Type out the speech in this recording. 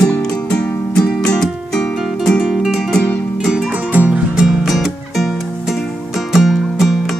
(no speech)